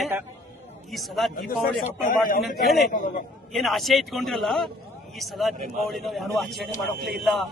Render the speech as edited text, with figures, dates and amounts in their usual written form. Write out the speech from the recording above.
ಈ ಸಲ ದೀಪಾವಳಿ ಹಬ್ಬ ಮಾಡ್ತೀನಿ ಅಂತ ಹೇಳಿ ಏನ್ ಆಸೆ ಇಟ್ಕೊಂಡಿರಲ್ಲ, ಈ ಸಲ ದೀಪಾವಳಿ ನಾವು ಯಾರು ಆಚರಣೆ ಮಾಡೋಕ್ಲೇ ಇಲ್ಲ.